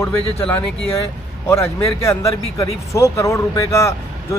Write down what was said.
रोडवेजें चलाने की है और अजमेर के अंदर भी करीब 100 करोड़ रुपए का जो।